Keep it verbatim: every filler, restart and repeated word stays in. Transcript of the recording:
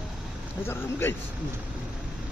Mukaitsi.